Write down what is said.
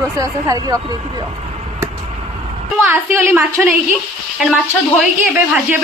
ରୋଷେଇ ବାସ ସାରିକି ରଖିଦେଇଥିବି। ଆଉ ମୁଁ ଆସିଗଲି ମାଛ ନେଇକି, ଆଣ୍ଡ ମାଛ ଧୋଇକି ଏବେ ଭାଜିବା।